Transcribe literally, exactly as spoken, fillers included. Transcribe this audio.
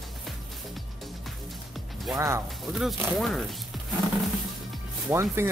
Wow, look at those corners. One thing